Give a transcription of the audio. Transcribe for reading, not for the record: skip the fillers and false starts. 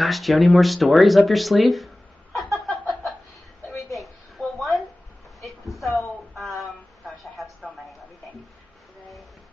Gosh, do you have any more stories up your sleeve? Let me think. Well, one, gosh, I have so many. Let me think.